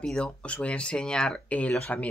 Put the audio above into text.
Os voy a enseñar los ambientes.